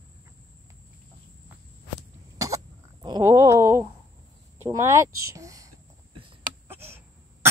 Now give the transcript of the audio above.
Oh, too much?